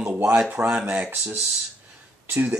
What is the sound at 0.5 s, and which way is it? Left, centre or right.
Speech, right.